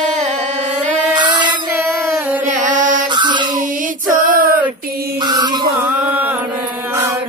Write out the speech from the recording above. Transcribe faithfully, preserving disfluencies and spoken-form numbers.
रखी छोटी बाण।